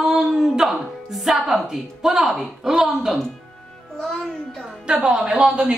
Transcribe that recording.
London. Zapamti, ponovi, London. London. Da bome, London je.